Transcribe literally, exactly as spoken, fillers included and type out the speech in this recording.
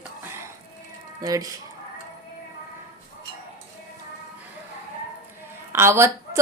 ನೋಡಿ. ಅವತ್ತು.